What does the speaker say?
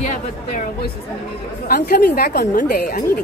Yeah, but there are voices in the music as well. I'm coming back on Monday. I need to